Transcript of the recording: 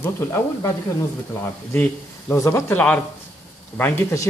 نظبطه الأول، بعد كده نظبط العرض. ليه؟ لو ظبطت العرض وبعدين جيت اشيل.